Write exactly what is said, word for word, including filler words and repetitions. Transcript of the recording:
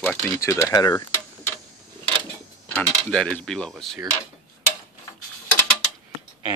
Reflecting to the header on, that is below us here.